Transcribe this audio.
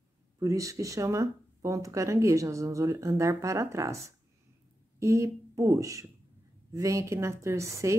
Por isso que chama ponto caranguejo, nós vamos andar para trás. E puxo. Vem aqui na terceira.